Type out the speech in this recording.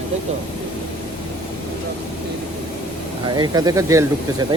তাই তো? হ্যাঁ, এইখান থেকে জেল ঢুকতেছে, তাই।